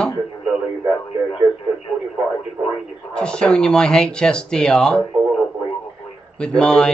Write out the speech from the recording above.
Just showing you my HSDR with my